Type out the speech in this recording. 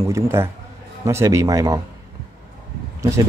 Của chúng ta nó sẽ bị mài mòn, nó sẽ.